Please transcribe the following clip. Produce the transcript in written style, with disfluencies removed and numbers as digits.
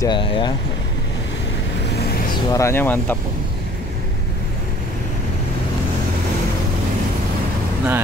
Ya. Suaranya mantap. Nah,